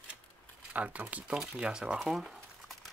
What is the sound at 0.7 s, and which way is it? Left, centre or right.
Speech, right.